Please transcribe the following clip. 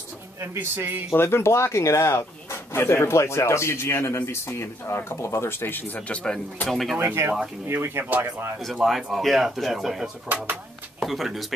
NBC. Well, they've been blocking it out. Yeah, every place else. WGN and NBC and a couple of other stations have just been filming it and then blocking it. Yeah, we can't block it live. Is it live? Oh, yeah, there's no way. That's a problem. Can we put a newspaper?